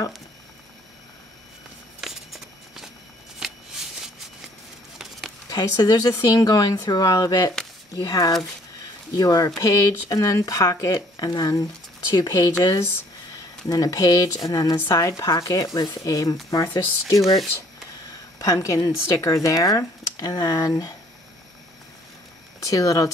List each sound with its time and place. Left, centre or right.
2.0 s a sound: centre
5.5 s speech: left
13.7 s speech: left
18.4 s speech: left
22.6 s speech: left